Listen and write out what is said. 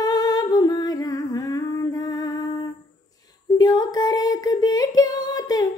बाबू मारांदा। ब्यो करेक बेटियों ते।